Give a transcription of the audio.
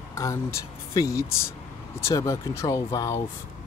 and feeds the turbo control valve.